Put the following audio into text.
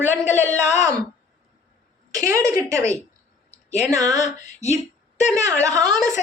புலன்கள் எல்லாம் கேடு கெட்டவை. ஏன்னா இத்தனை அழகான.